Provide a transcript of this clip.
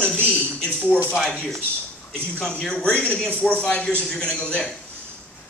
To be in 4 or 5 years? If you come here, where are you going to be in 4 or 5 years if you're going to go there?